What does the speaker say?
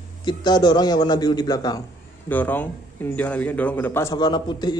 Kita dorong yang warna biru di belakang. Dorong, ini dia warna biru, dorong ke depan sampai warna putih.